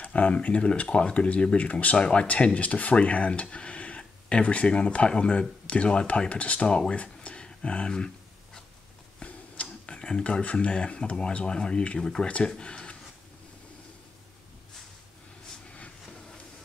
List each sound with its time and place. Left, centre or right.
0.0 s speech: left
2.0 s speech: left
9.2 s speech: left
12.0 s speech: centre